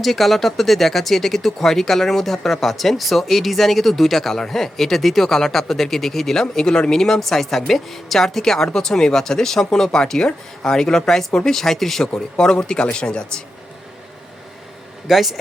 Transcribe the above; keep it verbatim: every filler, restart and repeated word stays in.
যে কালারটা আপনাদের দেখাচ্ছি এটা কিন্তু খয়েরি কালারের মধ্যে আপনারা পাচ্ছেন। সো এই ডিজাইনে কিন্তু দুইটা কালার, হ্যাঁ, এটা দ্বিতীয় কালারটা আপনাদেরকে দেখিয়ে দিলাম। এগুলোর মিনিমাম সাইজ থাকবে চার থেকে আট বছর মেয়ে বাচ্চাদের, সম্পূর্ণ পার্টিওয়ার। আর এগুলোর প্রাইস পড়বে সাঁইত্রিশশো করে। পরবর্তী কালেকশনে যাচ্ছি গাইস।